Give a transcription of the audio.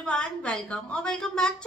Everyone, welcome or welcome back to